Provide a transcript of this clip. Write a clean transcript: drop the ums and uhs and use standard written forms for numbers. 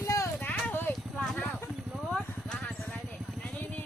เลยนะเฮ้ย หลานขี่รถ รหัสอะไรเนี่ย นี่นี่